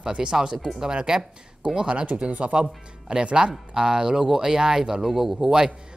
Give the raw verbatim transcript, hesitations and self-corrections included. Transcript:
Và phía sau sẽ cụm camera kép, cũng có khả năng chụp chân xóa phông, đèn flash, à, logo a i và logo của Huawei.